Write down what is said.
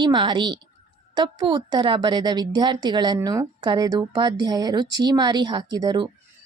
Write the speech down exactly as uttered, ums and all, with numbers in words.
ಛೀಮಾರಿ. ತಪ್ಪು ಉತ್ತರ ಬರೆದ ವಿದ್ಯಾರ್ಥಿಗಳನ್ನು ಕರೆದು ಉಪಾಧ್ಯಾಯರು ಛೀಮಾರಿ ಹಾಕಿದರು.